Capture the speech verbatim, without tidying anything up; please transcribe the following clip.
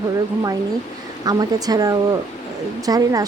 ঘুমায়নি। আমাকে ছাড়া ও জানি না।